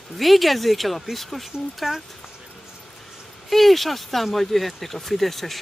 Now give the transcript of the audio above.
Végezzék el a piszkos munkát, és aztán majd jöhetnek a fideszesek.